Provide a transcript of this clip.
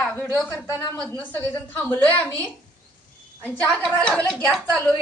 Video करताना मधनं सगळेजण थांबलोय आम्ही आणि चहा करायला लागलो, गॅस चालू.